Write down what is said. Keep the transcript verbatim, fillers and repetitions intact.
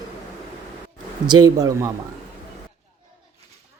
Jai Balumama.